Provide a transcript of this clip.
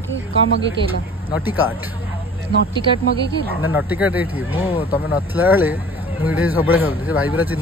କଣ ମଗେଇକି ଆଇଲ? ନଟି କାଟ। ନଟି କାଟ ମଗେଇକି ଆଇଲ? ନା, ନଟି କାଟ ଏଇଠି। ମୁଁ ତମେ ନଥିଲା ବେଳେ ମୁଁ ଏଇଠି ସବୁବେଳେ ଖାଉଥିଲି। ସେ ଭାଇ ପୁରା।